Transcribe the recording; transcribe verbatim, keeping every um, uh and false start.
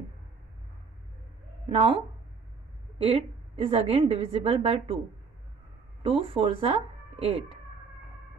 Now eight is again divisible by two. two fours are eight.